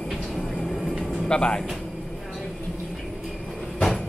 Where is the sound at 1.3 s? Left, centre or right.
Left.